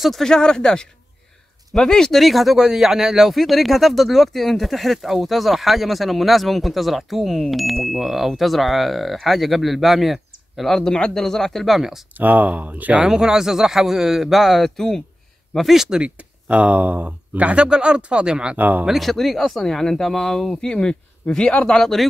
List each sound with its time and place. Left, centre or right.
0.2 s speech: centre
2.2 s speech: centre
10.9 s speech: centre
12.2 s speech: right
13.0 s a man's voice: centre
15.7 s a man's voice: centre
16.0 s speech: right
17.5 s speech: centre
18.6 s speech: right
18.9 s speech: centre
20.6 s speech: centre
21.7 s speech: centre